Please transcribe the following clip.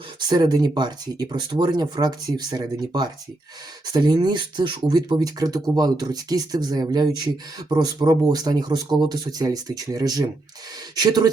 Всередині партії і про створення фракції всередині партії. Сталіністи ж у відповідь критикували троцькістів, заявляючи про спробу останніх розколоти соціалістичний режим. Ще